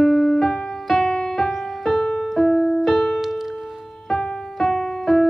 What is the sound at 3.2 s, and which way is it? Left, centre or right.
Music, centre.